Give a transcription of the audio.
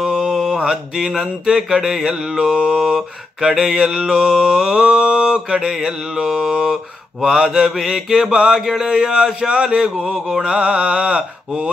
ಹದ್ದಿನಂತೆ ಕಡೆಯಲ್ಲೋ ಕಡೆಯಲ್ಲೋ ಕಡೆಯಲ್ಲೋ, ವಾದ ಬೇಕೆ ಬಾಗೆಳೆಯ ಶಾಲೆಗೋಗೋಣ.